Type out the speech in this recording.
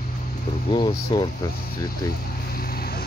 Другого сорта цветы.